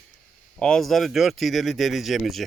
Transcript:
Ağızları dört iğneli deli cemici.